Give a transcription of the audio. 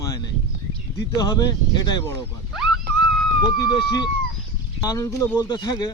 নেই, দিতে হবে, এটাই বড় কথা। প্রতিবেশী মানুষগুলো বলতে থাকে।